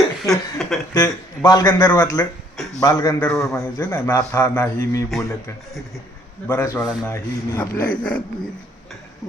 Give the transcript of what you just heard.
ते बालगंधर्वातलं, बालगंधर्व म्हणायचे ना, नाथा नाही मी बोलत, बऱ्याच वेळा नाही मी. आपल्या इथं.